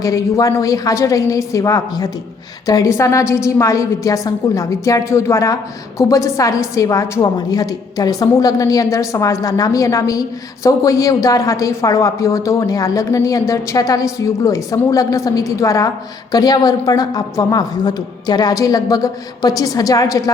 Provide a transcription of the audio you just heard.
વગેરે યુવાનોએ હાજર રહીને સેવા આપી હતી. ત્યારે ડીસાના જીજી માળી વિદ્યા સંકુલના વિદ્યાર્થીઓ દ્વારા ખૂબ જ સારી સેવા જોવા મળી હતી. ત્યારે સમૂહ લગ્નની અંદર સમાજના નામી અનામી સૌ કોઈએ ઉદાર હાથે ફાળો આપ્યો હતો અને આ લગ્નની અંદર 46 યુગલોએ સમૂહ લગ્ન સમિતિ દ્વારા કરિયાવર પણ આપવામાં આવ્યું હતું. ત્યારે આજે લગભગ 25,000 જેટલા.